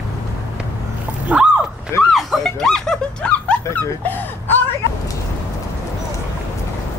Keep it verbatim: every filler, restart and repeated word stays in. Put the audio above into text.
Oh! Thank you. Oh my God.